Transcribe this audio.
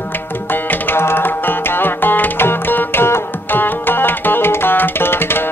(no speech)